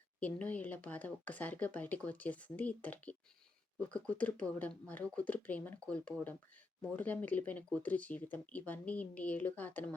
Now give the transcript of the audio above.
ఎన్నో ఏళ్ల బాధ ఒక్కసారిగా బయటకు వచ్చేసింది ఇద్దరికి. ఒక కూతురు పోవడం, మరో కూతురు ప్రేమను కోల్పోవడం, మోడుగా మిగిలిపోయిన కూతురు జీవితం, ఇవన్నీ ఇన్ని ఏళ్లుగా అతని.